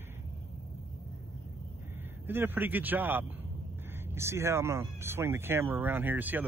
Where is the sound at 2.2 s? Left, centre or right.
Centre.